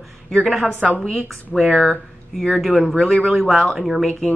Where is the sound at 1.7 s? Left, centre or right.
Left.